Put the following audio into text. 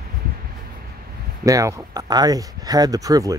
Now, I had the privilege.